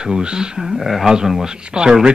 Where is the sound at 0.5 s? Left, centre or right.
Centre.